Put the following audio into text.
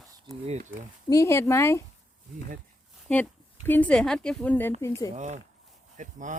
Diät, ja. มีเห็ดไหม Wie het เห็ด Pinse hat gefunden Pinse. Ja, het.